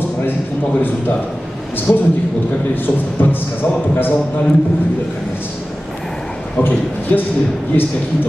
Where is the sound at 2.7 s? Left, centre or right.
Left.